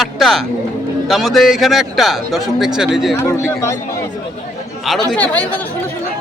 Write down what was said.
আটটা, তার মধ্যে এইখানে একটা। দর্শক দেখছেন এই যে গরুটিকে, আরো দুইটা।